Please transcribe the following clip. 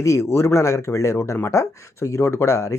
ఇది ఊర్మిళ నగర్కి వెళ్ళే రోడ్డు అనమాట. సో ఈ రోడ్డు కూడా.